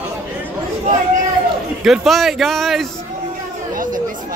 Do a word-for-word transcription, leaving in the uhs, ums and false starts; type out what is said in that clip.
Good fight, guys.